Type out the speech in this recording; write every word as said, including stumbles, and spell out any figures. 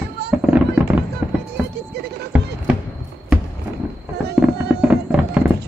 はすごい。皆さん目に焼き付けてください。さらにさらに。